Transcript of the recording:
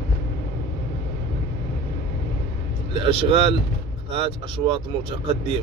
الأشغال قطعت أشواط متقدمة.